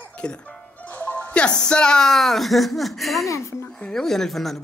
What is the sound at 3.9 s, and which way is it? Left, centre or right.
Speech, centre.